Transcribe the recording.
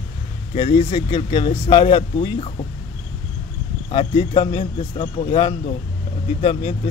Que dice que el que besare a tu hijo, a ti también te está apoyando, a ti también te